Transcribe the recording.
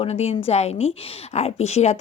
কোনো দিন যাইনি। আর পিসিরা।